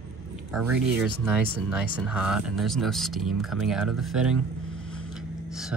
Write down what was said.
Our radiator is nice and nice and hot, and there's no steam coming out of the fitting. So